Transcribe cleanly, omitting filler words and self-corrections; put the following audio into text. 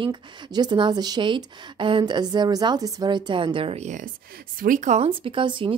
Just another shade, and the result is very tender. Yes, 3 cones, because you need.